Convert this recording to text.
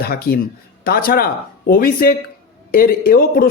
হাকিম। তাছাড়া অভিষেক এর এও।